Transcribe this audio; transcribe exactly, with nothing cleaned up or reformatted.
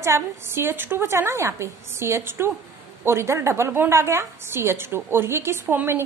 अब C H two बचा ना यहाँ पे C H two, और इधर डबल बॉन्ड आ गया C H two, और ये किस फॉर्म में।